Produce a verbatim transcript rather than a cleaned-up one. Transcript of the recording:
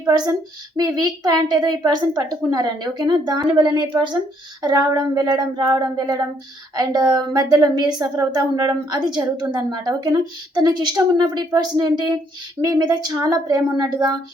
Person మీ weak point ఏదో ఈ person పట్టుకున్నారండి, ఓకేనా? దాని వల్లనే ఈ పర్సన్ రావడం, వెళ్ళడం, రావడం, వెళ్ళడం అండ్ మధ్యలో మీరు సఫర్ అవుతూ ఉండడం అది జరుగుతుందన్నమాట, ఓకేనా? తనకి ఇష్టం ఉన్నప్పుడు ఈ పర్సన్ ఏంటి, మీ మీద చాలా ప్రేమ ఉన్నట్టుగా.